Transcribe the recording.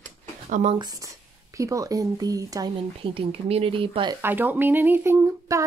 amongst people in the diamond painting community, but I don't mean anything bad.